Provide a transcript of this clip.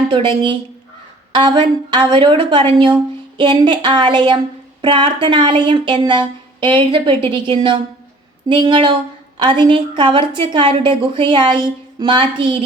തുടങ്ങി. അവൻ അവരോട് പറഞ്ഞു, എന്റെ ആലയം പ്രാർത്ഥനാലയം എന്ന് എഴുതപ്പെട്ടിരിക്കുന്നു. നിങ്ങളോ അതിനെ കവർച്ചക്കാരുടെ ഗുഹയായി മാറ്റിയിരിക്കുന്നു.